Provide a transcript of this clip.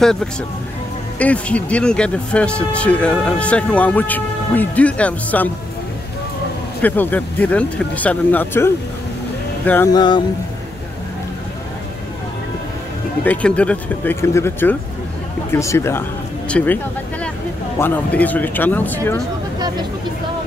Third vaccine. If you didn't get the first two, second one, which we do have some people that didn't, decided not to, then they can do it. They can do it too. You can see the TV, one of the Israeli channels here.